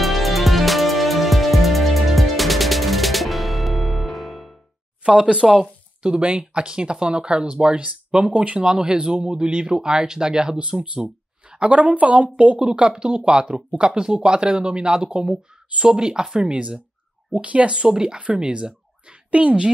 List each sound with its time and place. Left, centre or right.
0.0 s music: centre
5.4 s speech: centre
6.0 s speech: right
8.5 s speech: right
17.3 s speech: right
17.6 s speech: right
18.2 s speech: right